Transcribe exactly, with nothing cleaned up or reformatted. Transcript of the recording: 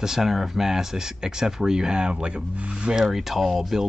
The center of mass, except where you have like a very tall building.